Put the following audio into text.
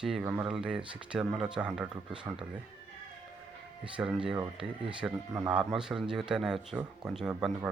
విమరల్ది 60 ml వచ్చి 100 rupees ఉంటుంది. ఈ సిరంజి ఒకటి, ఈ నార్మల్ సిరంజితో వేయచ్చు, కొంచెం ఇబ్బంది.